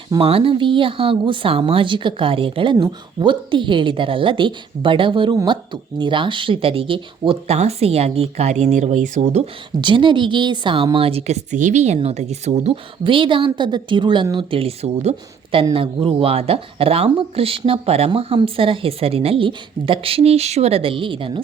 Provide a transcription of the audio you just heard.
ಮಾನವೀಯ ಹಾಗೂ ಸಾಮಾಜಿಕ ಕಾರ್ಯಗಳನ್ನು ಒತ್ತಿ ಹೇಳಿದರಲ್ಲದೆ ಬಡವರು ಮತ್ತು ನಿರಾಶ್ರಿತರಿಗೆ ಒತ್ತಾಸೆಯಾಗಿ ಕಾರ್ಯನಿರ್ವಹಿಸುವುದು, ಜನರಿಗೆ ಸಾಮಾಜಿಕ ಸೇವೆಯನ್ನೊದಗಿಸುವುದು, ವೇದಾಂತದ ತಿರುಳನ್ನು ತಿಳಿಸುವುದು, ತನ್ನ ಗುರುವಾದ ರಾಮಕೃಷ್ಣ ಪರಮಹಂಸರ ಹೆಸರಿನಲ್ಲಿ ದಕ್ಷಿಣೇಶ್ವರದಲ್ಲಿ ಇದನ್ನು.